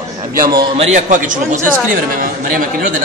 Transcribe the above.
Abbiamo Maria qua che ce lo può descrivere, Maria Macchinero della